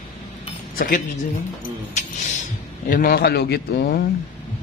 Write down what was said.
Sakit din. Ayan mga kalugit, oh.